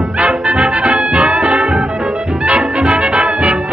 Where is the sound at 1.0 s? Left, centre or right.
Right.